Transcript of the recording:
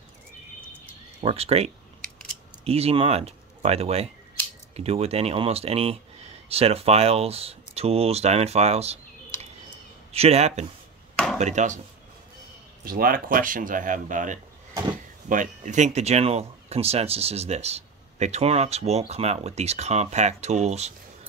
Works great. Easy mod, by the way. You can do it with almost any set of files, tools, diamond files. Should happen, but it doesn't. There's a lot of questions I have about it, but I think the general consensus is this. Victorinox won't come out with these compact tools.